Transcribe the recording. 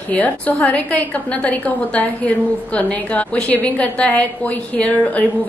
hair. So हर एक का एक अपना तरीका होता है हेयर मूव करने का। कोई शेविंग करता है, कोई हेयर रिमूविंग।